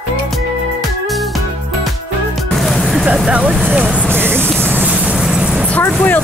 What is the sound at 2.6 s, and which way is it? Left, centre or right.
Music, centre.